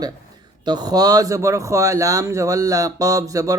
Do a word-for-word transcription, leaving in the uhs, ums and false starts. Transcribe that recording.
তো খ জবর খ, লাম জবর লা, কফ জবর।